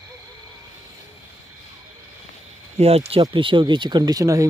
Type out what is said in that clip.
ही आजची आपली शेवग्याची कंडिशन आहे.